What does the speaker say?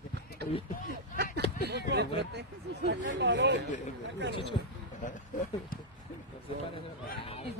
Me protege sus. Chicho. No se parece.